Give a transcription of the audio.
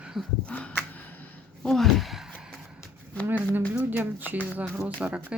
Ой, мирним людям чи загроза ракет.